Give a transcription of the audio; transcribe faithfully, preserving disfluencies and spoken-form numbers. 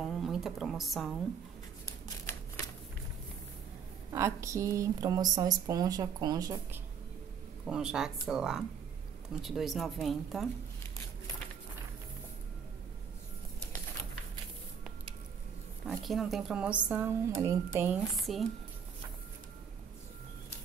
Muita promoção. Aqui em promoção esponja Konjac, Konjac, sei lá, vinte e dois e noventa. Aqui não tem promoção, ali Intense.